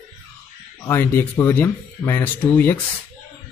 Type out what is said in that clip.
Into x power m minus 2x.